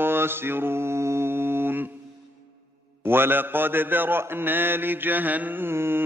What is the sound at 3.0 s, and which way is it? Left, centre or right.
Mantra, right.